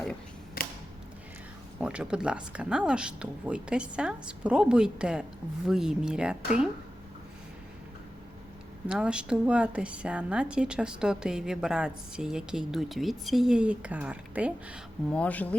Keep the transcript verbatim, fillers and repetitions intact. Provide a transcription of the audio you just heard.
Отже, будь ласка, налаштовуйтеся, спробуйте виміряти, налаштуватися на ті частоти і вібрації, які йдуть від цієї карти. Можливо,